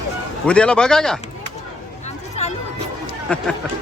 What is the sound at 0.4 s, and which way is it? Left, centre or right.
Speech, centre.